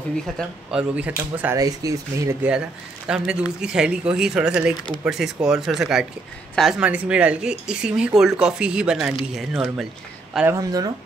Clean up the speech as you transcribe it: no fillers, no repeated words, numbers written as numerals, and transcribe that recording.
Coffee भी ख़त्म और वो भी ख़त्म, वो सारा इसकी उसमें ही लग गया था। तो हमने दूध की थैली को ही थोड़ा सा लाइक ऊपर से इसको और थोड़ा सा काट के सारा सामान इसमें डाल के इसी में ही कोल्ड कॉफ़ी ही बना ली है नॉर्मल। और अब हम दोनों।